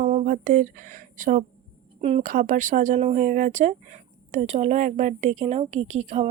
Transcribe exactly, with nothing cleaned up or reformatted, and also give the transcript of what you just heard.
মামা ভাতের সব খাবার সাজানো হয়ে গেছে। তো চলো একবার দেখে নাও কী কী খাবার।